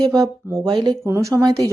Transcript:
বা মোবাইলে কোনো সময়তেই।